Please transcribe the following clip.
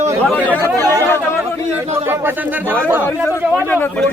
વકીલને જવા દો.